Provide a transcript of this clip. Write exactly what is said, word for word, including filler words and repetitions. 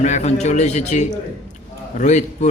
আমরা এখন চলে এসেছি রোহিতপুর।